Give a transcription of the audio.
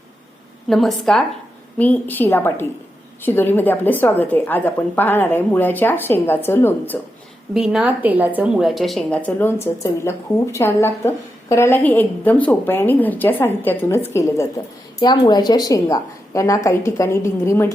नमस्कार, मी शीला पाटील, शिदोरीमध्ये आपले स्वागत आहे. आज आपण पाहणार आहे मुळ्याच्या शेंगाचं लोणचं. बिना तेलाचं मुळ्याच्या शेंगाचं लोणचं चवीला खूप छान लागतं, करायलाही एकदम सोपं आहे आणि घरच्या साहित्यातूनच केलं जातं. या मुळ्याच्या शेंगा यांना काही ठिकाणी डिंगरी म्हटलं.